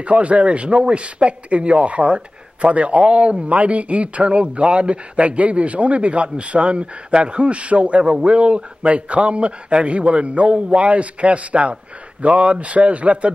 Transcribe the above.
Because there is no respect in your heart for the almighty eternal God that gave his only begotten Son, that whosoever will may come, and he will in no wise cast out. God says, let the